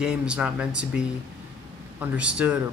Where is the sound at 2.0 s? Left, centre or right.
Centre.